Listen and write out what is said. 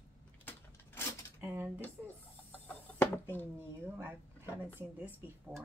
And this is something new. I haven't seen this before.